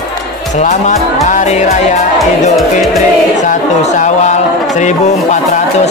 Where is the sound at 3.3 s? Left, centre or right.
Left.